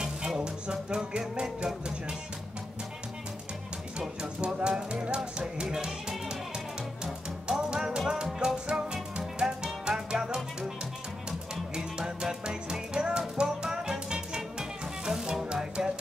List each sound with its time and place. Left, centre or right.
0.0 s music: centre
4.2 s speech: centre
5.9 s music: centre
7.4 s music: centre
9.7 s music: centre
11.7 s music: centre